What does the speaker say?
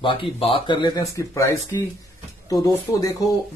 बाकी बात कर लेते हैं इसकी प्राइस की। तो दोस्तों देखो,